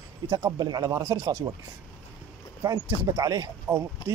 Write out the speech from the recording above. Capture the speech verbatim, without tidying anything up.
يتقبل إن على ظهر السرج خلاص يوقف. فانت تثبت عليه أو.